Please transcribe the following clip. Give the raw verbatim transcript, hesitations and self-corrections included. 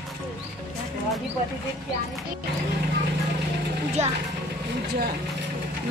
पूजा। पूजा।